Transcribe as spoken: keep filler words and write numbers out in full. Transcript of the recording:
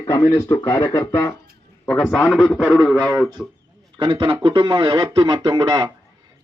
Communist కార్యకర్త, ఒక సానుభూతి పరుడు కావచ్చు, కానీ తన కుటుంబం యావత్తు మొత్తం కూడా.